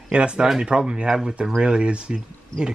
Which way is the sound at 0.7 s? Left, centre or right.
Right.